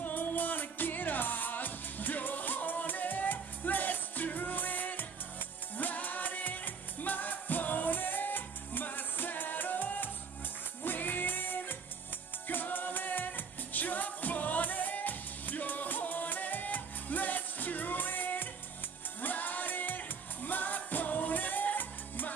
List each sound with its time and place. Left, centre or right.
0.0 s music: left